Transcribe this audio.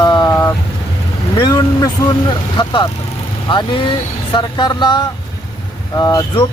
मिळून मिसळून खातात आणि सरकारला जो.